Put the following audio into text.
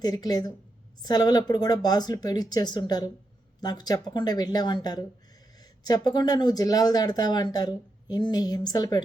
తీరికలేదు. సెలవులప్పుడు కూడా బాసులు పెడిచ్చేస్తుంటారు. నాకు చెప్పకుండా వెళ్ళావంటారు, చెప్పకుండా నువ్వు జిల్లాలు దాడతావా అంటారు. ఇన్ని హింసలు.